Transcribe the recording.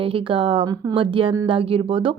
ಈಗ ಮಧ್ಯಾಹ್ನದಾಗಿರ್ಬೋದು.